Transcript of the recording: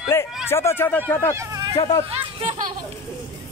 Le, shout out, shout out, shout out. Shout out.